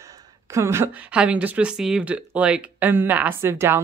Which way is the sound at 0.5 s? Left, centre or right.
Centre.